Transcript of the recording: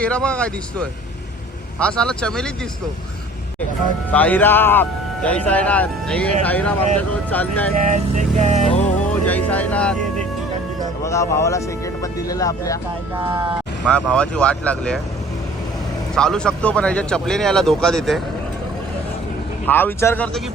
चेहरा बघा काय दिसतोय, हा साला चमेलीच दिसतो. साईराम, जय साईनाथ, जय साईराम. आमच्यासोबत चालतंय. हो, जय साईनाथ. बघा, भावाला सेकंड पण दिलेला आपल्या. माझ्या भावाची वाट लागली आहे. चालू शकतो पण ह्याच्या चपलीने याला धोका देते. हा विचार करतो की.